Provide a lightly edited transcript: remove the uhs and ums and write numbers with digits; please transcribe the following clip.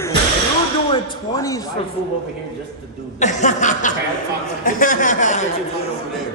You doing 20s for move over here just to do that. I bet you do it over there.